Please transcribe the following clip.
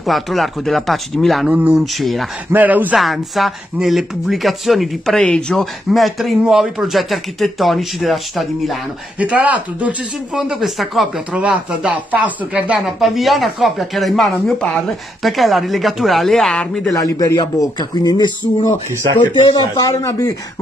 L'arco della Pace di Milano non c'era, ma era usanza nelle pubblicazioni di pregio mettere i nuovi progetti architettonici della città di Milano. E tra l'altro, dolce in fondo, questa copia trovata da Fausto Cardano a Pavia, una copia che era in mano a mio padre perché è la rilegatura alle armi della Libreria Bocca, quindi nessuno poteva fare una